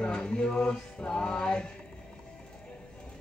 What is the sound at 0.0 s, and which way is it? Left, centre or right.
Music, centre.